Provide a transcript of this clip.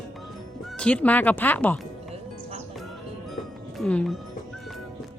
ชิดมากับพระบอก อืม